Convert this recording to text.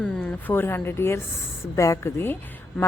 400 years బ్యాక్ది.